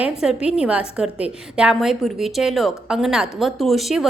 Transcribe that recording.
कायमस्वरूपी निवास करते. त्यामुळे पूर्वीचे लोक अंगणात व तुळशी.